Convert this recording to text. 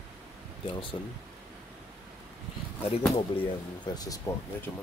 Telsen. Tadi gue mau beli yang versi sportnya, cuman